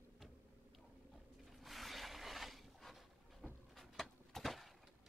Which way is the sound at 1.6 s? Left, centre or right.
Centre.